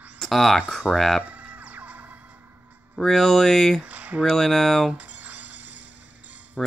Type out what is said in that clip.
Ah, crap. Really? Really now?